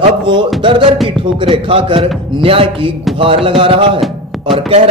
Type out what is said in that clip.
अब वो दर दर की ठोकरें खाकर न्याय की गुहार लगा रहा है और कह